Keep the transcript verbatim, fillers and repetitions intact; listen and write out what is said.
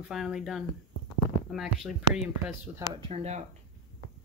Finally done. I'm actually pretty impressed with how it turned out.